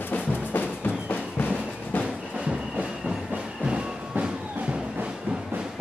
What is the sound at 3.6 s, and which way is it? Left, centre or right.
Music, right.